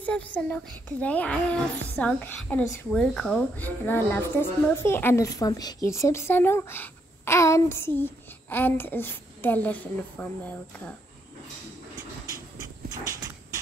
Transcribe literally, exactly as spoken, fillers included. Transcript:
Channel. Today I have a song and it's really cool and I love this movie and it's from YouTube channel and he and it's they live in America.